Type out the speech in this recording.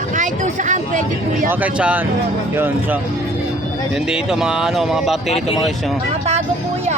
Kahit kung saan pwede po yan. Okay, saan? Yun, so. Yun dito, mga ano, mga battery ito mga guys. Oh. Mga bago po yan.